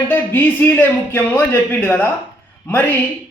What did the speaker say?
అంటే బీసీలే ముఖ్యము అని చెప్పిండు కదా. మరి.